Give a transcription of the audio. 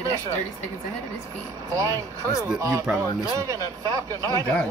That's 30 seconds ahead of his feet. Flying crew you probably on this one. Dragon and Falcon 9 Oh God,